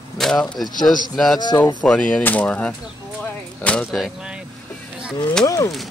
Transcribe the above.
No, it's just not so funny anymore, huh? Okay. Whoa.